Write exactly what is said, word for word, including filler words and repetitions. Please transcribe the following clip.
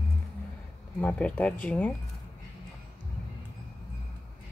Uma apertadinha.